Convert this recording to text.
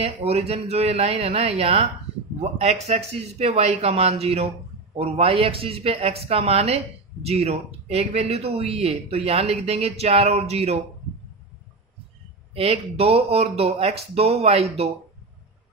Origin जो ये line है ना, यहाँ वो एक्स एक्सिस पे वाई का मान 0 और वाई एक्सिस पे एक्स का मान है 0, एक वैल्यू तो हुई है, तो यहाँ लिख देंगे 4 और 0, 1 2 और 2, x 2 y 2।